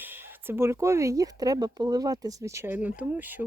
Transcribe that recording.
Цибулькові їх треба поливати, звичайно, тому що